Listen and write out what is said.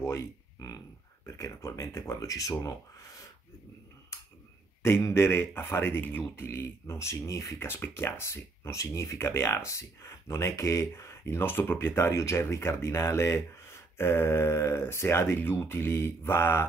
Vuoi, perché naturalmente quando ci sono, tendere a fare degli utili non significa specchiarsi, non significa bearsi. Non è che il nostro proprietario Gerry Cardinale, se ha degli utili, va